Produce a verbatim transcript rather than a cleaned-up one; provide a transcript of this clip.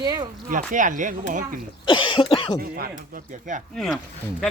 เปียกแค่อันเนี้ยเขาบอกว่ากิน ฝาดตัวเปียกแค่ นี่ อืม